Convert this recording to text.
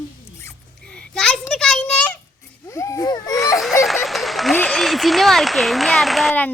ഗായ്സിന്റെ കൈനെ. ഇനി ചിന്നു മാറിക്കേ. ഇനി അടുത്ത.